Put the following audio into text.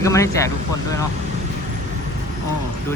ก็ไม่ได้แจกทุกคนด้วยเนาะ โอ้ดู